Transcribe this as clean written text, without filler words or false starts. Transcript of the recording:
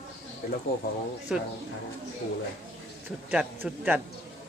เป็นโลโก้ของ สุด ทางปู่เลย สุดจัดสุดจัด